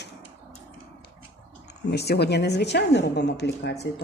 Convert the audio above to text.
Ми ж сьогодні незвичайно робимо аплікацію.